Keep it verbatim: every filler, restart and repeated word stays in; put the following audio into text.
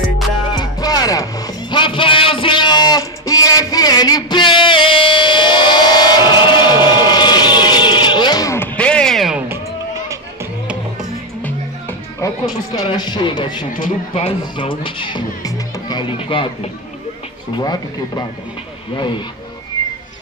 Para Rafael Z O e F L P. Oh, damn! Olha como os caras chegam, tio. Todo pazão, tio. Tá ligado? Suave, quebrada. E aí?